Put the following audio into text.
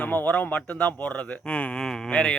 நம்ம உரம் மட்டும்தான் போடுறது, வேற.